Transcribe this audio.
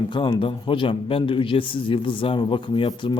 Kanalından hocam ben de ücretsiz yıldızname bakımı yaptırmak